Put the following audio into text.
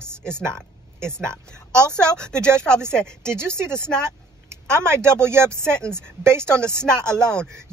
It's not. It's not. Also, the judge probably said, did you see the snot? I might double your sentence based on the snot alone.